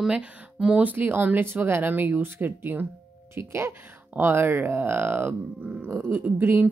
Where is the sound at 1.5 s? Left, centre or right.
Right.